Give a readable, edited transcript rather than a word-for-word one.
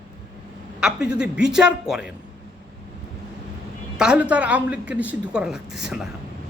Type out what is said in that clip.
আপনি যদি বিচার করেন তাহলে তার আওয়ামী লীগকে নিষিদ্ধ করা লাগতেছে না।